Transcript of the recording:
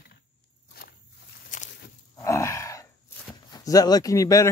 Does that look any better?